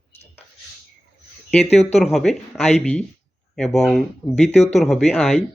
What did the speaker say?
এতে উত্তর হবে আইবি এবং বিতে উত্তর হবে আই।